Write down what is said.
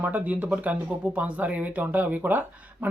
దీంతో పాటు కందిపప్పు, పంచదార ఏవైతే ఉంటాయో అవి కూడా మన.